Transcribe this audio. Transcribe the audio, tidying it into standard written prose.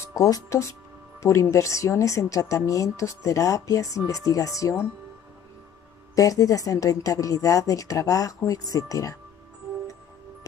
Costos por inversiones en tratamientos, terapias, investigación, pérdidas en rentabilidad del trabajo, etc.